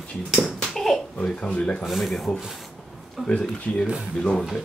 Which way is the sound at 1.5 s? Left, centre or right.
Centre.